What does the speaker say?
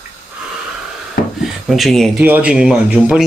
Non c'è niente, io oggi mi mangio un po' di